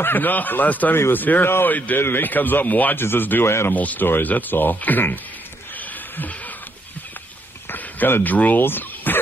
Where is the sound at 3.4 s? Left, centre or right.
Left.